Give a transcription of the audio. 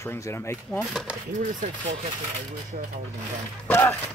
Rings that I'm making one. If he would have said four questions egg ratio, I would have been done.